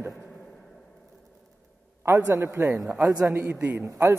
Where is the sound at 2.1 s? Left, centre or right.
Right.